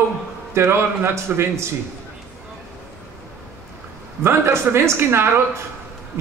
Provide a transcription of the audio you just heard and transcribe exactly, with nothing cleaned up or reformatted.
Teror nad Slovenci. Vendar slovenski narod.